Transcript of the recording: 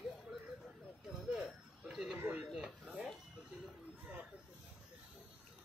പോയില്ലേ?